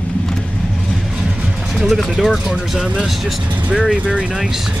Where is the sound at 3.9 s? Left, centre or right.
Right.